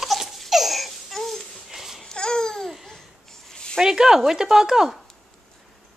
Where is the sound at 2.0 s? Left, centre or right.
Centre.